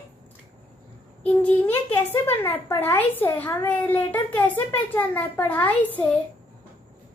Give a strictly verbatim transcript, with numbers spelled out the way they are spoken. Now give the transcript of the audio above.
Engineer कैसे बनना है? पढ़ाई से। हमें लेटर कैसे पहचानना है? पढ़ाई से।